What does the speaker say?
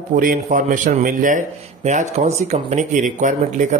पूरी इन्फॉर्मेशन मिल जाए। मैं आज कौन सी कंपनी की रिक्वायरमेंट लेकर।